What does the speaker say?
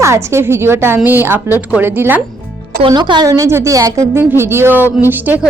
আজকে ভিডিওটা আমি আপলোড করে দিলাম। কোনো কারণে যদি এক একদিন ভিডিও মিস্টেক।